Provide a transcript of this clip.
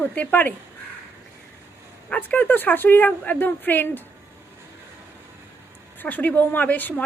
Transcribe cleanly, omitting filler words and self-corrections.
হতে পারে। আজকাল তো শাশুড়িরা একদম ফ্রেন্ড, শাশুড়ি বৌমা বেশ।